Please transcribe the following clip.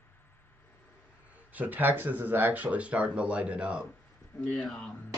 So Texas is actually starting to light it up. Yeah.